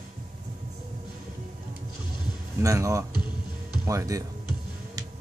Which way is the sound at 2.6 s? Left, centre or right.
Centre.